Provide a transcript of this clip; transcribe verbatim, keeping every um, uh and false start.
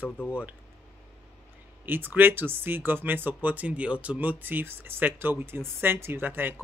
Of the world. It's great to see government supporting the automotive sector with incentives that are.